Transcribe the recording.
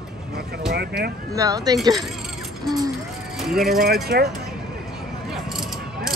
Not gonna ride, ma'am? No, thank you. You gonna ride, sir? Yeah.